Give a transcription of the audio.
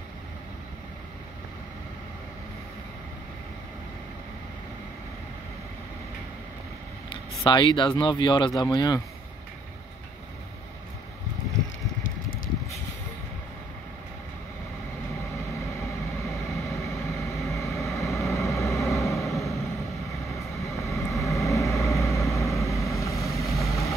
Saída às 9 horas da manhã.